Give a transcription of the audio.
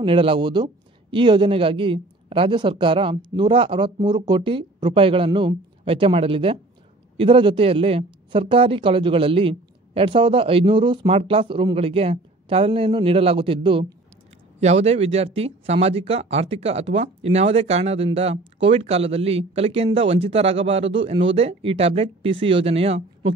ನೀಡಲಾಗುವುದು. ಈ ಯೋಜನೆಗಾಗಿ ರಾಜ್ಯ ಸರ್ಕಾರ 163 ಕೋಟಿ ರೂಪಾಯಿಗಳನ್ನು ವೆಚ್ಚ ಮಾಡಲಿದೆ. ಇದರ ಜೊತೆಯಲ್ಲೇ ಸರ್ಕಾರಿ ಕಾಲೇಜುಗಳಲ್ಲಿ 2500 ಸ್ಮಾರ್ಟ್ ಕ್ಲಾಸ್ ರೂಮ್ಗಳಿಗೆ ಚಾಲನೆಯನ್ನು ನೀಡಲಾಗುತ್ತಿದ್ದು, ಯಾವುದೇ ವಿದ್ಯಾರ್ಥಿ ಸಾಮಾಜಿಕ, ಆರ್ಥಿಕ ಅಥವಾ ಇನ್ಯಾವುದೇ ಕಾರಣದಿಂದ ಕೋವಿಡ್ ಕಾಲದಲ್ಲಿ ಕಲಿಕೆಯಿಂದ ವಂಚಿತರಾಗಬಾರದು ಎನ್ನುವುದೇ ಈ ಟ್ಯಾಬ್ಲೆಟ್ ಪಿಸಿ ಯೋಜನೆಯ ಮುಖ್ಯ.